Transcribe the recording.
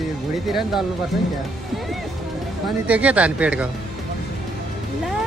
भुँडीतिर नि दल्नुपर्छ नि त्यहाँ। अनि त्यो के त अनि पेटको?